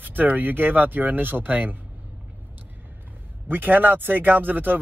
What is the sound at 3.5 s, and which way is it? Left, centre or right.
Speech, right.